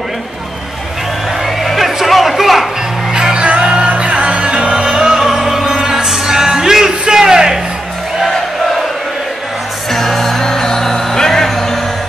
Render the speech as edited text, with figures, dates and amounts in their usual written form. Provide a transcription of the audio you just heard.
Met z'n allen, kom maar! You say!